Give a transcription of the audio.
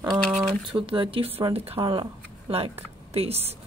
to the different color like this.